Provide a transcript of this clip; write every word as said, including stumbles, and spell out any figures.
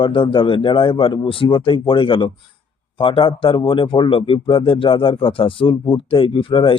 গর্দান যাবে। ন্যাড়া এবার মুসিবতেই পড়ে গেল। হঠাৎ তার মনে পড়ল পিঁপড়াদের রাজার কথা। চুল ফুটতেই পিঁপড়ারা।